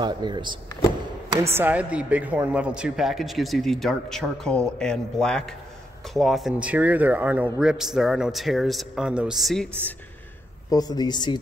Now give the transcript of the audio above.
Mirrors. Inside, the Bighorn Level 2 package gives you the dark charcoal and black cloth interior. There are no rips, there are no tears on those seats. Both of these seats